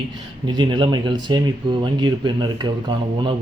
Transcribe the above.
நிதி நிலைமைகள், சேமிப்பு, வங்கி இருப்பு என்ன இருக்குது, அவருக்கான உணவு.